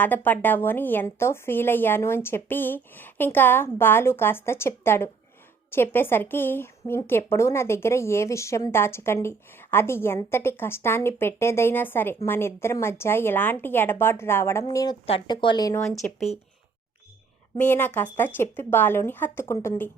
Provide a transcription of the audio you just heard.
బాధపడ్డావు అని ఎంతో ఫీల్ అయ్యాను అని చెప్పి ఇంకా బాలు కాస్త చెప్తాడు. చెప్పేసరికి ఇంకెప్పుడూ నా దగ్గర ఏ విషయం దాచకండి, అది ఎంతటి కష్టాన్ని పెట్టేదైనా సరే మన ఇద్దరి మధ్య ఎలాంటి ఎడబాటు రావడం నేను తట్టుకోలేను అని చెప్పి మీనా కాస్త చెప్పి బాలుని హత్తుకుంటుంది.